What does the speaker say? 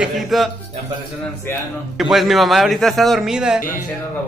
Viejito. Ya parece un anciano. Y pues mi mamá ahorita está dormida. Un anciano.